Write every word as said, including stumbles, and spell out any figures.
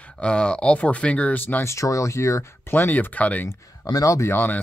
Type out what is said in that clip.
Uh, all four fingers, nice choil here, plenty of cutting. I mean, I'll be honest.